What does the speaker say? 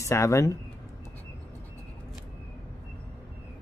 7.